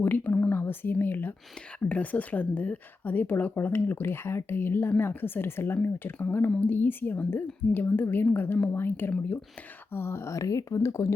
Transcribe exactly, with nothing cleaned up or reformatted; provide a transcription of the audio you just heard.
Worry பண்ணணும்னு அவசியமே இல்லை. ட்ரெஸ்ஸஸ்லேருந்து அதே போல் குழந்தைங்களுக்குரிய ஹேட்டு எல்லாமே, அக்சசரிஸ் எல்லாமே வச்சுருக்காங்க. நம்ம வந்து ஈஸியாக வந்து இங்கே வந்து வேணுங்கிறத நம்ம வாங்கிக்கிற முடியும். ரேட் வந்து கொஞ்சம்.